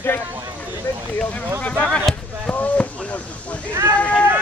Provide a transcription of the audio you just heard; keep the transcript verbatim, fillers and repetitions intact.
Midfield.